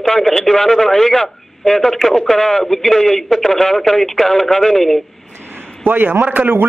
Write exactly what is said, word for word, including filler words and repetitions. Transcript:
Taanka xildhibaanadan ayaga ee dadka u kala gudbinayay dadka la qaadan kara iyo dadka aan la qaadanaynin. Waayahay, marka lagu.